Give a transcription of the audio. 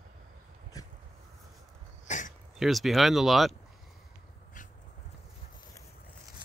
Here's behind the lot.